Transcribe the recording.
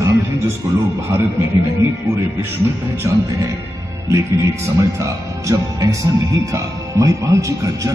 नाम है जिसको लोग भारत में ही नहीं पूरे विश्व में पहचानते हैं। लेकिन एक समय था जब ऐसा नहीं था। महिपाल जी का जन्म।